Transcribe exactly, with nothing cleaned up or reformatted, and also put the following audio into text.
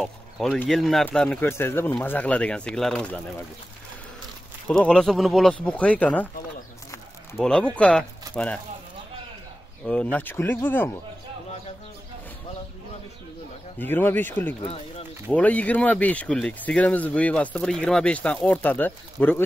Hozir yel narxlarini ko'rsangizlar, buni maza qiladigan sigirlarimizdan demak. Xudo xolasa buni bolasi buqa ekan, ha? Bola buqa. Mana. Necha kunlik bo'lgan bu? Yigirma besh kunlik bo'ldi. Bola yigirma besh kunlik. Sigirimizni bo'yi basti bir yigirma beshdan ortadi, biri.